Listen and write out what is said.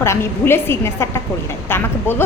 আমি ভুলে সিগনেচারটা করি নাই। তো আমাকে বললো।